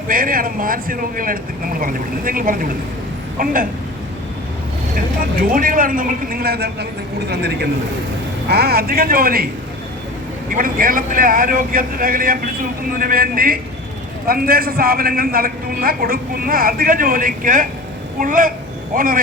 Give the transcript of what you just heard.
പേരെയാണ് മാനസിക രോഗികളെ അടുത്ത് നമ്മൾ പറഞ്ഞു വിടുന്നത്. നിങ്ങൾ പറഞ്ഞു വിടുന്നത് ഉണ്ട്. എത്ര ജോലികളാണ് നമ്മൾക്ക് നിങ്ങളെ കൂടുതൽ തന്നിരിക്കുന്നത്. ആ അധിക ജോലി ഇവിടെ കേരളത്തിലെ ആരോഗ്യ മേഖലയെ പിടിച്ചു നിർത്തുന്നതിന് വേണ്ടി തദ്ദേശ സ്ഥാപനങ്ങൾ നടത്തുന്ന കൊടുക്കുന്ന അധിക ജോലിക്ക് ഉള്ള.